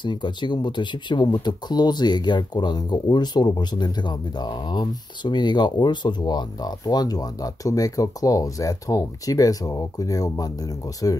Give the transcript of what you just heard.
그러니까 지금부터 17번부터 clothes 얘기할 거라는 거 also로 벌써 냄새가 납니다. 수민이가 also 좋아한다. 또한 좋아한다. To make her clothes at home. 집에서 그녀의 옷 만드는 것을.